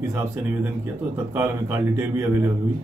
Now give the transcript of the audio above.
साहब से निवेदन किया तो तत्काल हमें कॉल डिटेल भी अवेलेबल हुई।